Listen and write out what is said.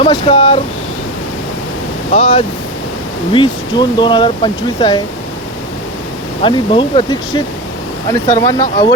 नमस्कार. आज 20 जून 2025 आहे आणि बहुप्रतीक्षित आणि सर्वांना आवड.